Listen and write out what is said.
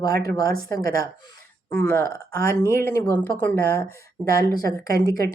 Water వారుస్తాం కదా! ఆ నీళ్ళని వంపకుండా దానిలో చక్కగా కందికట్టు.